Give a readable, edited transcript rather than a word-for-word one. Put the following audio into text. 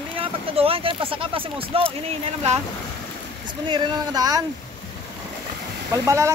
Hindi nga pagtuduhan kay pasaka pa si Muslo. Hinay-hinay lang la. Dispunire na lang daan. Balbala lang.